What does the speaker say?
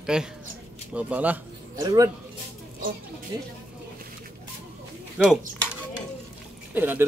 Okay. Luto na. Ano, Brad? Oh, eh. Go. Eh, na.